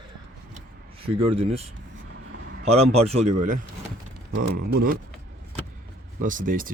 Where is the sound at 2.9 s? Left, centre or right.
Right.